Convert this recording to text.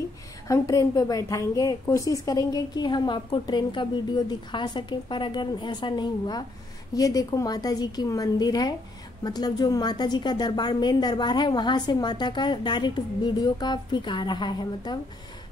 हम ट्रेन पे बैठाएंगे। कोशिश करेंगे कि हम आपको ट्रेन का वीडियो दिखा सकें, पर अगर ऐसा नहीं हुआ। ये देखो माता जी की मंदिर है, मतलब जो माता जी का दरबार, मेन दरबार है, वहाँ से माता का डायरेक्ट वीडियो का पिक आ रहा है। मतलब।